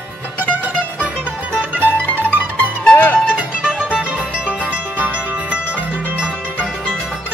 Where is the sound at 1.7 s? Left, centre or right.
Right.